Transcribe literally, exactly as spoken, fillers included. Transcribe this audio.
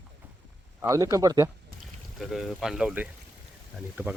अजून एक कमी पडत्या. तर पाणी लावले आणि इथं बघा.